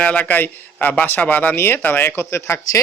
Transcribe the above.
এলাকায় বাসা ভাড়া নিয়ে তারা একত্রে থাকছে।